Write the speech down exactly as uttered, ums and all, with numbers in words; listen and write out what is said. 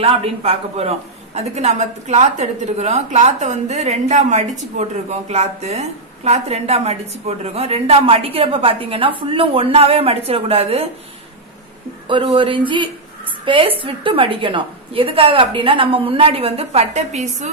அப்படின்னு பார்க்க போறோம். அதுக்கு நம்ம கிளாத் எடுத்துருக்கிறோம். கிளாத்தை வந்து ரெண்டா மடிச்சு போட்டிருக்கோம். கிளாத்து கிளாத் ரெண்டா மடிச்சு போட்டிருக்கோம். ரெண்டா மடிக்கிறப்ப பாத்தீங்கன்னா ஃபுல்லும் ஒன்னாவே மடிச்சிடக்கூடாது. ஒரு ஒரு இன்ச்சு ஸ்பேஸ் விட்டு மடிக்கணும். எதுக்காக அப்படின்னா நம்ம முன்னாடி வந்து பட்டை பீஸு.